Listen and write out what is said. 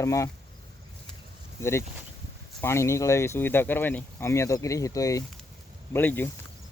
માં જરીક પાણી નીકળે એવી સુવિધા કરવાની. અમે તો કરી તો એ બળી ગયું.